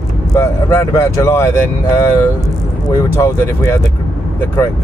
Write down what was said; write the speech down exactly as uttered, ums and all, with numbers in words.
But around about July, then uh, we were told that if we had the, the correct